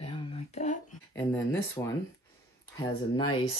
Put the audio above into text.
Down like that. And then this one has a nice